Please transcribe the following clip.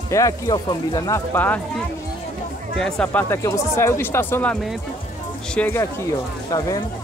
É aqui, ó, família, na parte, tem essa parte aqui, você saiu do estacionamento, chega aqui, ó, tá vendo?